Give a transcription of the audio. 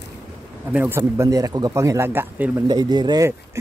Abi og sa bandera ko gapangilaga pil banday dire.